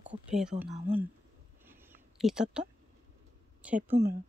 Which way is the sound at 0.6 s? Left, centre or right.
Right.